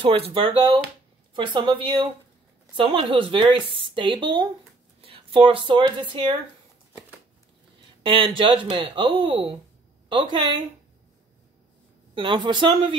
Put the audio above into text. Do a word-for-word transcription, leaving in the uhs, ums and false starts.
Taurus, Virgo, for some of you. Someone who's very stable. Four of Swords is here. And Judgment. Oh, okay. Now, for some of you,